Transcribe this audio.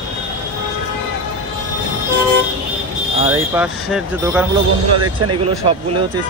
আর এই পাশের যে দোকানগুলো বন্ধুরা দেখছেন, এগুলো সবগুলো হচ্ছে।